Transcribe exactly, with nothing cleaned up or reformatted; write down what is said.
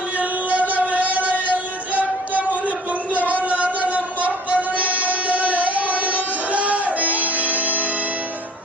ಇಲ್ಲದ ವೇಳೆಯಲ್ಲಿ ಶ್ರೇಷ್ಠ ಮುನಿ ಪುಂಗವನಾದ ನಮ್ಮಪ್ಪನನ್ನು ಕೊಂದರಲೇ.